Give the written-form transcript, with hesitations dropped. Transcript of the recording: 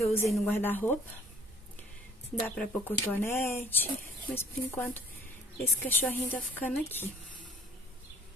Eu usei no guarda-roupa. Dá pra pôr cotonete, mas por enquanto esse cachorrinho tá ficando aqui.